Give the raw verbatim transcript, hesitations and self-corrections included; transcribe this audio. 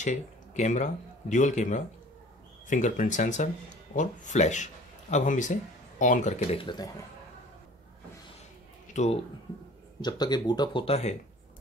Camera, dual camera, fingerprint sensor और flash. अब हम इसे ऑन करके देख लेते हैं। तो जब तक ये बूटअप होता है।